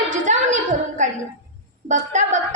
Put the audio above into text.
जिजाऊंनी भरून काढली. बघता बघता.